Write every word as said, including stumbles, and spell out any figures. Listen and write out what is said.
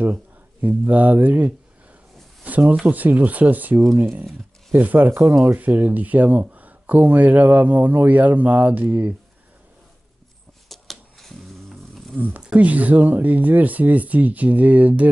I baveri, sono tutte illustrazioni per far conoscere, diciamo, come eravamo noi armati. Qui ci sono i diversi vestiti de, de